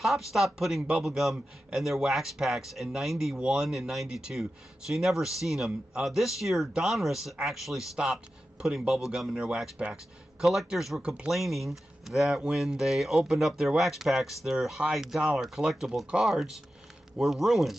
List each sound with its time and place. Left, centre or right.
0.0 s speech: centre
9.8 s speech: centre
10.4 s speech: centre